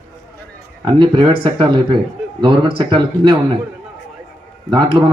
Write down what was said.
అన్ని ప్రైవేట్ సెక్టార్లు అయిపోయాయి, గవర్నమెంట్ సెక్టార్లు కొన్నే ఉన్నాయి. దాంట్లో మనం.